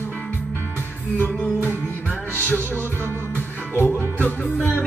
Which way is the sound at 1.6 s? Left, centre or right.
Left.